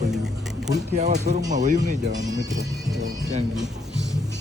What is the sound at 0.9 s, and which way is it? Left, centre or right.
Speech, right.